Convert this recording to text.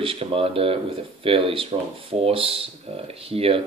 Commander with a fairly strong force here.